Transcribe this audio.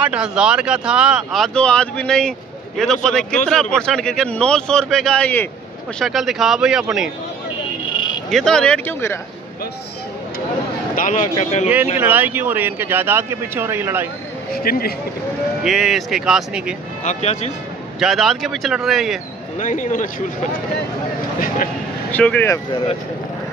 8,000 का था, आधो आध भी नहीं। ये तो पता नहीं कितना परसेंट गिर के 900 रुपये का है ये। और शक्ल दिखा भाई अपनी, ये तो रेट क्यों गिरा है? बस दाना कहते हैं। ये इनकी लड़ाई क्यों हो रही है? इनके जायदाद के पीछे हो रही है लड़ाई। किन की? ये इसके कासनी की। आप क्या चीज़? जायदाद के पीछे लड़ रहे हैं ये? नहीं, इन्होंने क्यों। शुक्रिया।